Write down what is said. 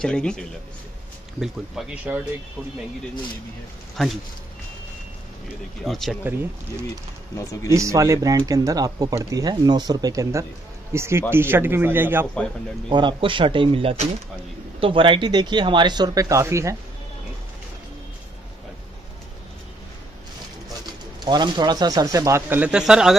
चलेगी। बिल्कुल। बाकी शर्ट एक थोड़ी महंगी रेंज में ये भी है। हाँ जी, ये देखिए, ये चेक करिए, ये भी 900 की इस वाले ब्रांड के अंदर आपको पड़ती है 900 रुपये के अंदर। इसकी टी शर्ट भी मिल जाएगी आपको और आपको शर्टें भी मिल जाती है। तो वैरायटी देखिए हमारे स्टोर पे काफ़ी है। और हम थोड़ा सा सर से बात कर लेते हैं। सर अगर